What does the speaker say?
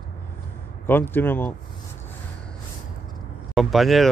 Continuemos. Compañeros.